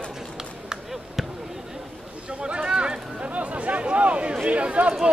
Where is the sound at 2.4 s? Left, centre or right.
Right.